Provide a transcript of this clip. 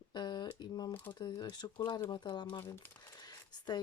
I mam ochotę, jeszcze okulary Matela ma, więc z tej.